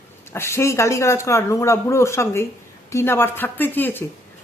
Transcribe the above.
আর সেই গালিগালাজ করা নোংরা বুড়োর সঙ্গেই টিন আবার থাকতে চেয়েছে।